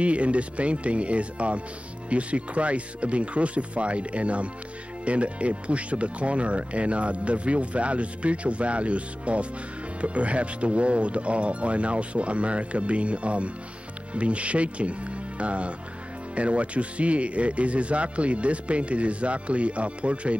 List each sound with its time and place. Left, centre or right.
0.0 s speech: right